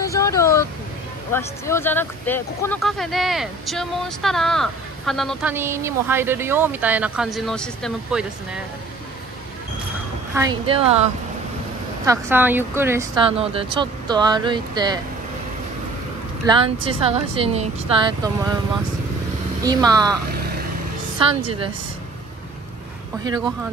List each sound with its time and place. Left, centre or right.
0.0 s a sound: centre
1.3 s speech: centre
10.3 s speech: centre
12.1 s speech: centre
16.4 s speech: centre
19.6 s speech: centre
23.2 s speech: centre